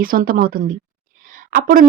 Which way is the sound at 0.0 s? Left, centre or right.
Right.